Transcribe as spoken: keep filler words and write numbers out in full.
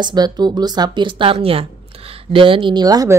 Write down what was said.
Batu blue sapphire starnya. Dan inilah.